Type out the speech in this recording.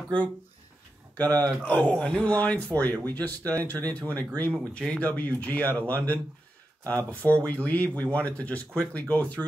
Group. Got a new line for you. We just entered into an agreement with JWG out of London. Before we leave, we wanted to just quickly go through